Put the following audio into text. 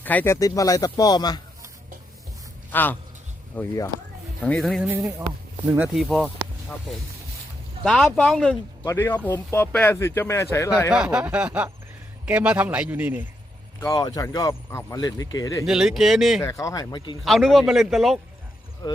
ใครจะติดมาลัยตะป้อมา อ้าว โอ้ยทางนี้ทางนี้ทางนี้ทางนี้อ๋อ1 นาทีพอ ครับผม 3 2 1 สวัสดีครับผมปอแป้สิเจ้าแม่ไฉไลครับผม แกมาทำไหลอยู่นี่นี่ ก็ฉันก็เอามาเล่นลิเกดิ นี่ลิเกนี่ แต่เขาให้มากินข้าว เอานึกว่ามาเล่นตลก